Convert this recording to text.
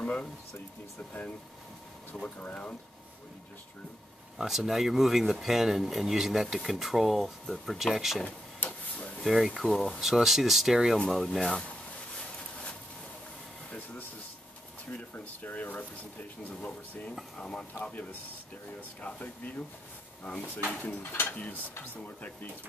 Mode, so you can use the pen to look around what you just drew. So now you're moving the pen and using that to control the projection. Right. Very cool. So let's see the stereo mode now. Okay, so this is two different stereo representations of what we're seeing. On top you have a stereoscopic view, so you can use similar techniques.